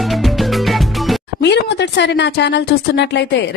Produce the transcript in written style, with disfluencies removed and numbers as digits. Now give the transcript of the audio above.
మీరు మొదటిసారి నా ఛానల్ చూస్తున్నట్లయితే.